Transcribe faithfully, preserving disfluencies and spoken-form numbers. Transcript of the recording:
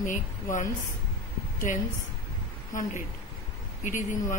Make ones, tens, hundred. It is in one.